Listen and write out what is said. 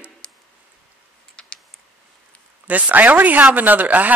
This, I already have another, I